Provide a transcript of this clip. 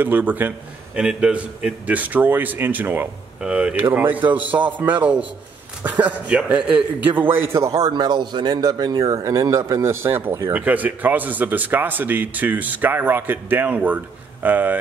Lubricant, and it destroys engine oil. It'll make those soft metals give away to the hard metals and end up in this sample here. Because it causes the viscosity to skyrocket downward.